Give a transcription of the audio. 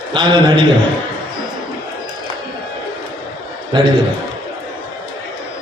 நான் நடிக்கிறேன், நடிக்கிறேன்.